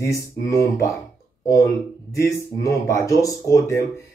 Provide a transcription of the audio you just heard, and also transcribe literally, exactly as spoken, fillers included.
This number, on this number, just call them.